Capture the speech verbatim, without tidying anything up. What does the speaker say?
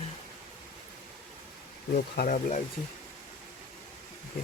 পুরো খারাপ লাগছে।